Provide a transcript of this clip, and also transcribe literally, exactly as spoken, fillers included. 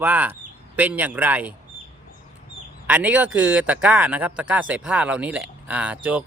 ว่าเป็นอย่างไร อันนี้ก็คือตะกร้านะครับ ตะกร้าใส่ผ้าเรานี้แหละอ่าโจ